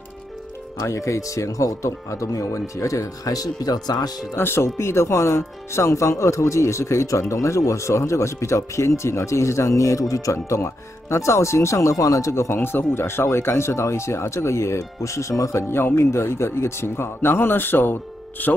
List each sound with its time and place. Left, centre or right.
0.7 s speech: left
4.4 s speech: left
15.7 s speech: left